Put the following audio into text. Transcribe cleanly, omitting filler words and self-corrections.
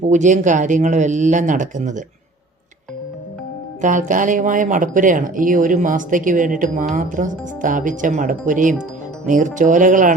പൂജയും കാര്യങ്ങളും എല്ലാം നടക്കുന്നത്. താൽക്കാലികമായ മടപ്പുരയാണ്. ഈ ഒരു മാസത്തേക്ക് വേണ്ടിയിട്ട് മാത്രം സ്ഥാപിച്ച മടപ്പുരയും നീർച്ചോലകളാണ്.